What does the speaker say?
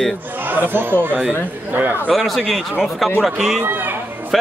Ela é fotógrafa, né? Galera, é o seguinte, vamos ficar por aqui.